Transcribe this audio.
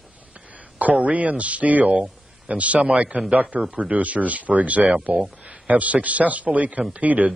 Korean steel and semiconductor producers, for example, have successfully competed.